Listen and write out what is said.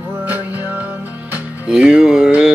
You were.